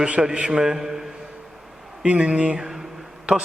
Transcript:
Słyszeliśmy inni to.